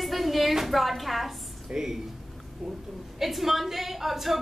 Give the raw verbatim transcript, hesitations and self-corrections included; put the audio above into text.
The news broadcast. Hey. It's Monday, October.